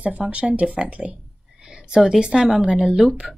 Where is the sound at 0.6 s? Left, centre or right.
Right.